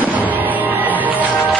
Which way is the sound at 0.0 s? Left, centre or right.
Right.